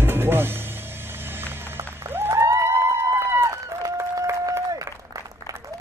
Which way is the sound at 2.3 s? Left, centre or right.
Right.